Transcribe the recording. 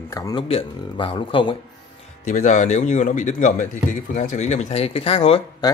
Cắm lúc điện vào lúc không ấy. Thì bây giờ nếu như nó bị đứt ngầm ấy thì cái phương án xử lý là mình thay cái khác thôi. Đấy.